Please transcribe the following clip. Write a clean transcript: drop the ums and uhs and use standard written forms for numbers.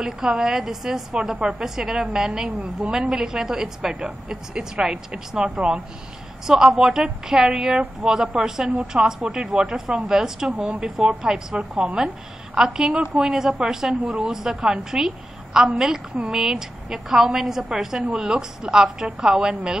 लिखा हुआ है, this is for the purpose कि अगर आप man नहीं, women भी लिख लें तो it's better, it's right, it's not wrong. So a water carrier was a person who transported water from wells to home before pipes were common. A king or queen is a person who rules the country. A milkmaid या cowman is a person who looks after cow and milk.